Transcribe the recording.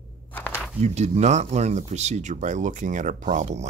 You did not learn the procedure by looking at a problem.